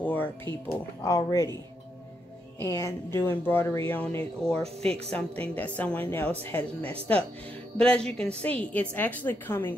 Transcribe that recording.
For people already and do embroidery on it or fix something that someone else has messed up. But as you can see, it's actually coming